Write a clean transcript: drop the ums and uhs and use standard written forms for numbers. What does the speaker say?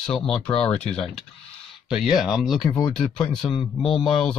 Sort my priorities out. But yeah, I'm looking forward to putting some more miles